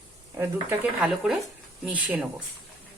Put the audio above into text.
এবার দুধটাকে ভালো করে মিশিয়ে নেবো।